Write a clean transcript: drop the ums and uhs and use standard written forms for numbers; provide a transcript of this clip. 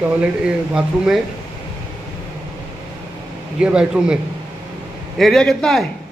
Toilet, ये bathroom है, ये बेडरूम है। एरिया कितना है?